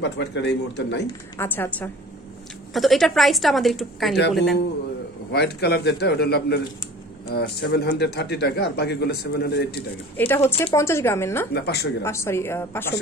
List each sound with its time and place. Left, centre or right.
0.0 s a man's voice: left
1.4 s a woman's voice: centre
5.3 s a man's voice: left
10.1 s speech: centre
11.5 s a man's voice: left
12.0 s speech: centre